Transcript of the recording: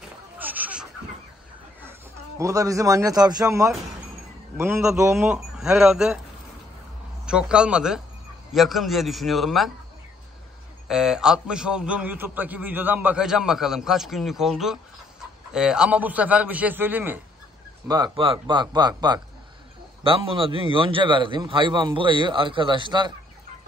Burada bizim anne tavşan var. Bunun da doğumu herhalde çok kalmadı. Yakın diye düşünüyorum ben. 60 olduğum YouTube'daki videodan bakacağım bakalım kaç günlük oldu. Ama bu sefer bir şey söyleyeyim mi? Bak bak bak bak bak. Ben buna dün yonca verdim. Hayvan burayı arkadaşlar.